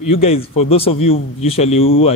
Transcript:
You guys, for those of you usually who are